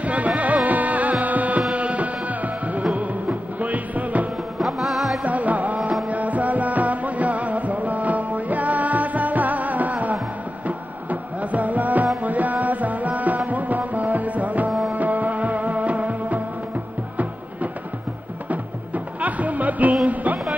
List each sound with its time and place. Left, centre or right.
0.0 s music: right
1.2 s carnatic music: right
1.7 s music: right
4.6 s music: centre
5.2 s music: right
19.2 s music: right